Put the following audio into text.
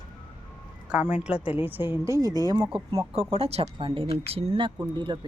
కామెంట్లో తెలియచేయండి. ఇది ఏ మొక్క కూడా చెప్పండి. నేను చిన్న కుండీలో.